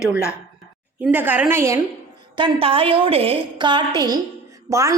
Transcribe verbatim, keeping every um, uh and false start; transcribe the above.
உள்ளார். இந்த கருணையன் தன் தாயோடு காட்டில் வாழ்.